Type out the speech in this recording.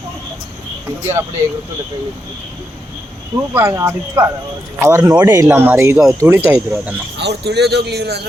ಅವರು ನೋಡೇ ಇಲ್ಲ ಮಾರ್ರೆ, ಈಗ ತುಳಿತಾ ಇದ್ರು ಅದನ್ನ. ಅವ್ರು ತುಳಿಯೋದೋಗ್ಲಿ, ಇವನಾದ್ರೂ.